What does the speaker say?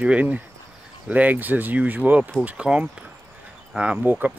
Doing legs as usual post comp. Woke up.